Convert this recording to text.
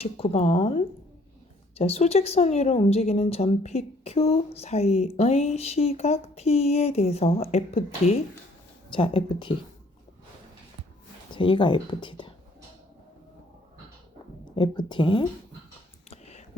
19번. 자, 수직선 위를 움직이는 점 PQ 사이의 시각 T에 대해서 FT. 자, FT. 자, 얘가 FT다. FT.